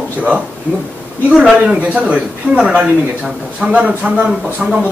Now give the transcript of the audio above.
제가 이걸 날리는 게 괜찮다 그래서 편관을 날리는 게 괜찮다. 상관보다.